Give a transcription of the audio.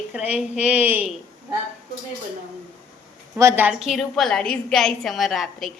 देख रहे हैं. રાત को मैं बनाऊंगी. વધારે ખીરું પલાળીશ ગાઈસ અમારે રાત્રે.